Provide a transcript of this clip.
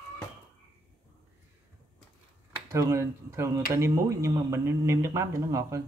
Thường người ta nêm muối nhưng mà mình nêm nước mắm cho nó ngọt hơn.